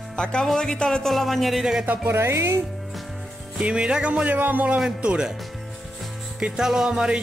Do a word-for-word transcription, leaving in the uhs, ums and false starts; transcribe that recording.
Acabo de quitarle toda la bañerita que está por ahí. Y mira cómo llevamos la aventura. Aquí están los amarillos.